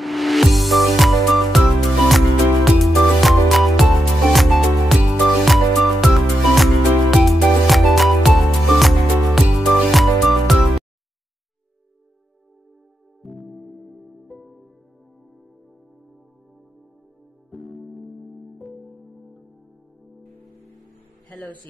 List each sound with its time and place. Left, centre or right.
0.0 s music: centre
13.2 s music: centre
17.5 s music: centre
21.3 s a sound: left